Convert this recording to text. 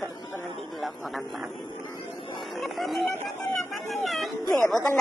Nanti dulu.